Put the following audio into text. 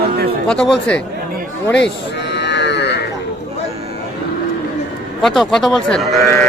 কত বলছে? 19। কত কত বলছেন?